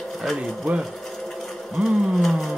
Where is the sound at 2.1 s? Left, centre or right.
Centre.